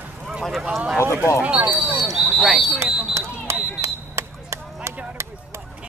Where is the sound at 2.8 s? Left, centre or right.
Right.